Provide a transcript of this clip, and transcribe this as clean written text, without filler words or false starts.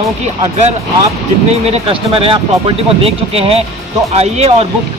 कि अगर आप जितने भी मेरे कस्टमर हैं, आप प्रॉपर्टी को देख चुके हैं तो आइए और बुक।